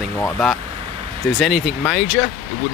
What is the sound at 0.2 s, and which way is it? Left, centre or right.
Speech, centre.